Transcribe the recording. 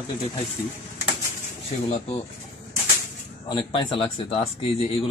পেঁপে খাইছি, সেগুলা তো অনেক পাইসা লাগছে। তো আজকে এই যে এগুলো।